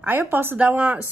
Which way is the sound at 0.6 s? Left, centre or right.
Right.